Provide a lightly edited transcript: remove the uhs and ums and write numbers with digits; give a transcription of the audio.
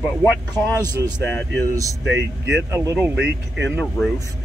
But what causes that is they get a little leak in the roof.